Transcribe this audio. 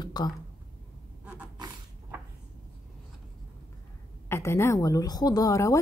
أتناول الخضار.